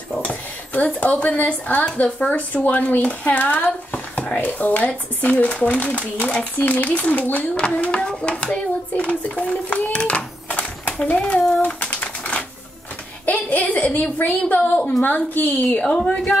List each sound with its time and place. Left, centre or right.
0.1 s a sound: left
1.9 s speech: left
4.4 s a woman's voice: left
11.6 s typewriter: left
13.2 s a sound: left
14.1 s a woman's voice: left
15.8 s speech: left